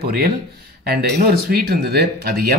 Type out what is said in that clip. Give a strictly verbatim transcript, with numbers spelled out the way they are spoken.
பொரியல் அண்ட் இன்னொரு ஸ்வீட் இருந்தது. அது.